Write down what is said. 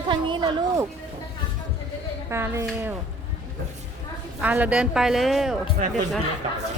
ทางนี้ละลูก ไปเร็ว เราเดินไปเร็วเรียบร้อย